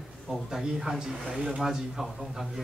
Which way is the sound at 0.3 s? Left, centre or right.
Centre.